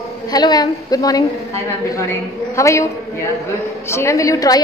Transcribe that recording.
Hello ma'am, good morning. Hi ma'am, good morning. How are you? Yeah, good. Ma'am, will you try